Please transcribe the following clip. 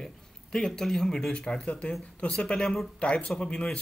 ठीक है, चलिए हम वीडियो स्टार्ट करते हैं। तो इससे पहले हम लोग types of amino